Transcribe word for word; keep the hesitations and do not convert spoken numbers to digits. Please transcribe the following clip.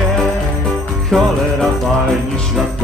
Cholera fajni świat.